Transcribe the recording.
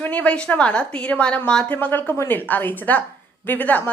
അശ്വിനി വൈഷ്ണവാണ് തീരുമാനം മാധ്യമങ്ങൾക്ക് മുന്നിൽ അറിയിച്ചത്. വിവിധ